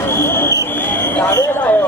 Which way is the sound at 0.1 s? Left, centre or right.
Left.